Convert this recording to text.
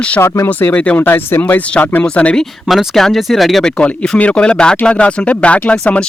Short memos ఏవైతే ఉంటాయి, sem wise short memos అనేవి మనం స్కాన్ చేసి రెడీగా పెట్టుకోవాలి. ఇఫ్ మీరు ఒకవేళ బ్యాక్లాగ్ రాసుంటే బ్యాక్లాగ్ సంబంధించిన.